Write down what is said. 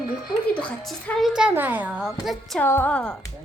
물고기도 같이 살잖아요. 그쵸?